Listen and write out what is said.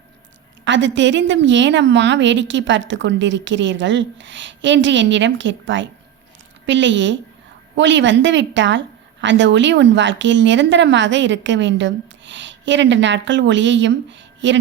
அது தெரிந்தும் ஏன் அம்மா வேடிக்கை பார்த்து கொண்டிருக்கிறீர்கள் என்று என்னிடம் கேட்பாய். பிள்ளையே, ஒளி வந்துவிட்டால் அந்த ஒளி உன் வாழ்க்கையில் நிரந்தரமாக இருக்க வேண்டும். 2 நாட்கள் ஒளியையும் 2